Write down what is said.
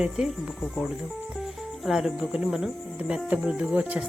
అయితే రుబ్బుకోకూడదు. అలా రుబ్బుకుని మనం ఇంత మెత్త మృదువుగా వచ్చేస్తుంది.